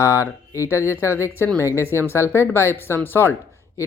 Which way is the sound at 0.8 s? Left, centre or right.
Right.